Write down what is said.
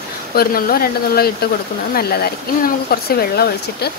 ഒരു നുള്ളോ രണ്ട് നുള്ളോ ഇട്ട് കൊടുക്കുന്നത് നല്ലതായിരിക്കും. ഇനി നമുക്ക് കുറച്ച് വെള്ളം ഒഴിച്ചിട്ട്